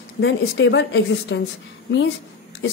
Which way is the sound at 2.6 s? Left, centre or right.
Left.